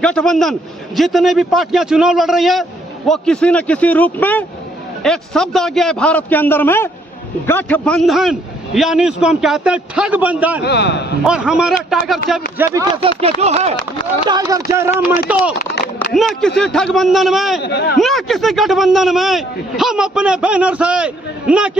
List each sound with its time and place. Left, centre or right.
0.0 s speech: centre
10.6 s a man's voice: left
11.2 s speech: centre
12.7 s a sound: centre
14.2 s speech: centre
17.6 s a man's voice: left
17.9 s speech: centre